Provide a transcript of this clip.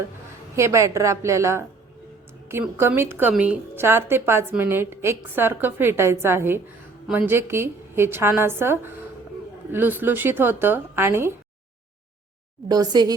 हे बॅटर आपल्याला कमीत कमी 4 ते 5 मिनिट एकसारखं फेटायचं आहे, म्हणजे की हे छान असं लुसलुशीत होतं आणि डोसेही.